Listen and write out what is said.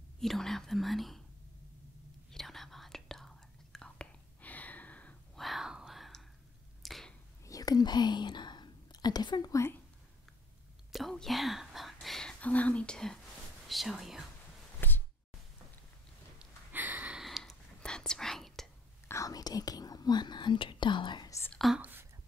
You don't have the money. You don't have $100. Okay. Well, you can pay in a different way. Oh, yeah. Allow me to show you. That's right. I'll be taking $100 off.